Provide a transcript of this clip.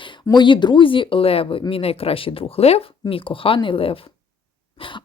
Мої друзі леви, мій найкращий друг лев, мій коханий лев.